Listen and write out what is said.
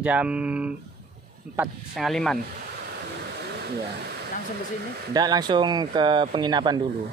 Jam 4.30. Iya. Langsung ke sini? Tidak, langsung ke penginapan dulu.